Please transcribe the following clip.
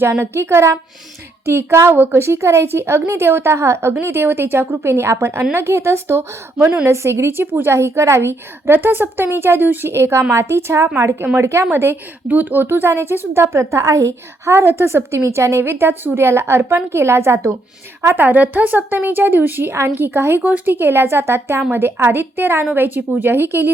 नक्की करा. ती का व कशी करायची? अग्निदेवता हा अग्निदेवतेच्या कृपेने आपण अन्न घेत असतो, म्हणूनच शेगडीची पूजाही करावी. रथसप्तमीच्या दिवशी एका मातीच्या मडक्यामध्ये दूध ओतू जाण्याची सुद्धा प्रथा आहे. हा रथसप्तमीच्या नैवेद्यात सूर्याला अर्पण केला जातो. आता रथसप्तमीच्या दिवशी आणखी काही गोष्टी केल्या जातात, त्यामध्ये आदित्य रानोबाची पूजाही केली.